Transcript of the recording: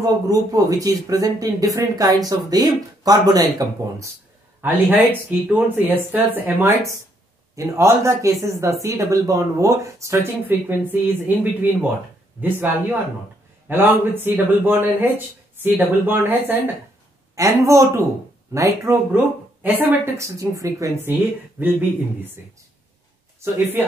Group which is present in different kinds of the carbonyl compounds, aldehydes, ketones, esters, amides. In all the cases, the C double bond O stretching frequency is in between what? This value or not? Along with C double bond NH, C double bond H and NO2 nitro group, asymmetric stretching frequency will be in this range. So if you